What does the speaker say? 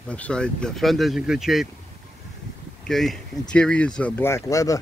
Left side fender's in good shape. Okay, interior's black leather.